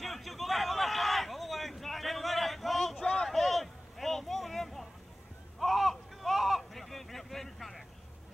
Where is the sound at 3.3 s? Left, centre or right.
Centre.